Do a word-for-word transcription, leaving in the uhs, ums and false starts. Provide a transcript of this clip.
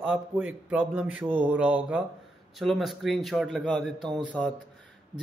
आपको एक problem show हो रहा होगा। चलो मैं स्क्रीनशॉट लगा देता हूँ साथ।